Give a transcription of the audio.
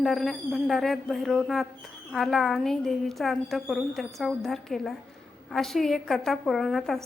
भंडाऱ्यात भैरवनाथ आला आणि देवीचा अंत करून त्याचा उद्धार केला, अशी एक कथा पुराणात.